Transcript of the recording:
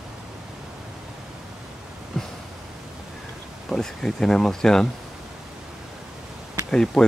Parece que ahí tenemos ya. Ahí puede.